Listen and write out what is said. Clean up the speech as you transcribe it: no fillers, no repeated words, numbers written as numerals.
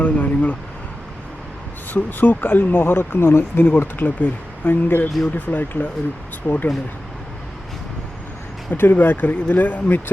കാര്യങ്ങളും. സൂക്ക് അൽ മൊഹറക്ക് എന്നാണ് ഇതിന് കൊടുത്തിട്ടുള്ള പേര്. ഭയങ്കര ബ്യൂട്ടിഫുൾ ആയിട്ടുള്ള ഒരു സ്പോട്ട് കണ്ടത്. മറ്റൊരു ബേക്കറി, ഇതിൽ മിച്ചർ.